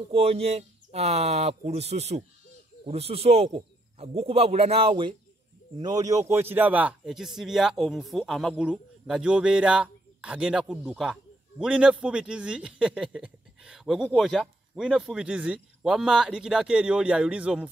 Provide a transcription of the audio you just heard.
Gukoonye ku lususu, ku lususu okwo gukubabula naawe n'olyoka okiraba ekisibya omufu amagulu nga gy'obeera agenda kudduka. Gulina effubitizi, we gukwokya gulina effubitizi, wamma likirako eryoli ayuliza omufu.